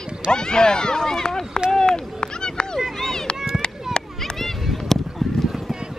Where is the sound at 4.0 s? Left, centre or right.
Left.